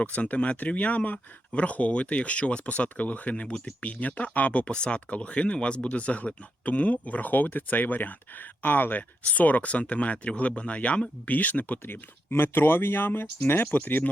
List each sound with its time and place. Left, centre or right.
0.0 s speech: left
12.3 s speech: left